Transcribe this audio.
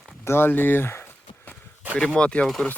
Далі карімат я використовую.